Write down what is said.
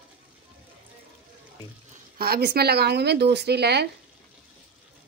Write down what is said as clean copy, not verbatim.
अब इसमें लगाऊंगी मैं दूसरी लेयर।